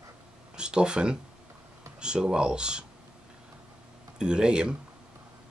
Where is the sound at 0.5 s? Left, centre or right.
Right.